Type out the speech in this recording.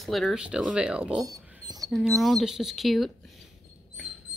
Litter still available, and they're all just as cute.